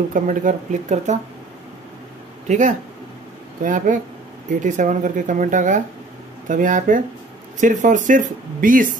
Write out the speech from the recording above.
Comment कर click करता, ठीक है। तो यहाँ पे 87 करके कमेंट आ गया। तब यहाँ पे सिर्फ और सिर्फ 20।